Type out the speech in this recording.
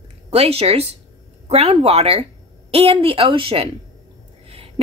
glaciers, groundwater, and the ocean.